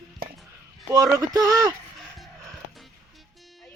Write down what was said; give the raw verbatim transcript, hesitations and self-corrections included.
Porogta.